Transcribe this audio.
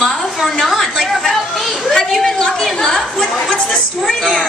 Love or not? Like, have you been lucky in love? What's the story there?